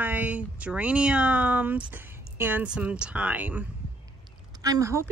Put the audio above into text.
Geraniums, and some thyme. I'm hoping